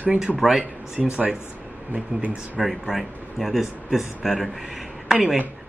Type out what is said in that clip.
Going too bright. Seems like it's making things very bright. Yeah, this is better. Anyway,